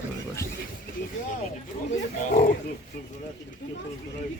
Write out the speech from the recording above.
Бачите.